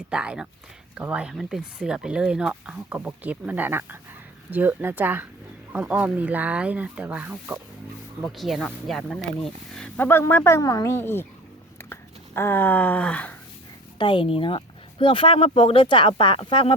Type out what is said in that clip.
ตายเนาะก็ไว้ให้มันเป็นเสื้อไปเลยเนาะเฮาก็บ่เก็บมันน่ะนะ เยอะนะจ๊ะอ้อมๆนี่หลายนะแต่ว่าเฮาก็ บ่เคลียร์เนาะญาติมันอันนี้มาเบิ่งหม่องนี้อีก ใต้นี่เนาะเพื่อฟางมาปกเด้อจ้ะเอาปะฟางมา